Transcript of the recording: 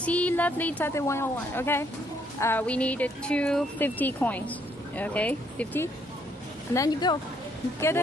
See, lovely Taipei 101, okay? We need 250 coins, okay? 50. And then you go. Get it.